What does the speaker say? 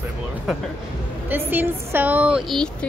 This seems so E3.